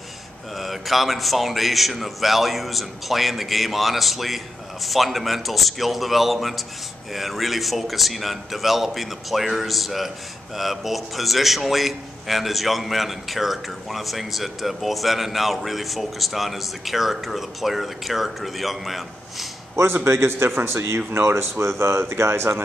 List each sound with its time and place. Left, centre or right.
0.6 s a man's voice: centre
19.7 s speech: right
20.1 s speech: right